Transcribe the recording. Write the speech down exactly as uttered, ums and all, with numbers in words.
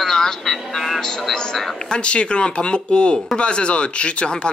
할 수 있을 수도 있어요. 한치 그러면 밥 먹고 풀밭에서 주짓수 한 판.